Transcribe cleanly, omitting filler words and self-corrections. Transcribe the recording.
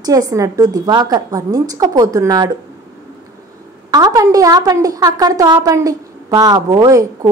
చేసినట్టు దివాకర్ వర్ణించకపోతున్నాడు. ఆపండి ఆపండి, అక్కడితో ఆపండి. బాబోయ్!